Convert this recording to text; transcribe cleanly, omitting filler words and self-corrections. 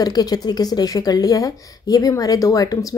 करके अच्छे तरीके से रेशे कर लिया है। ये भी हमारे दो आइटम्स में।